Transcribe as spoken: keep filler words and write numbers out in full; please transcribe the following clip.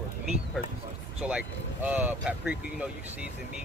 Meat purposes. So like uh, paprika, you know, you season meat.